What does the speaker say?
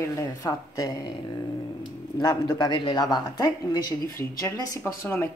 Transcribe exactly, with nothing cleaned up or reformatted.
Fatte, dopo averle lavate, invece di friggerle, si possono mettere.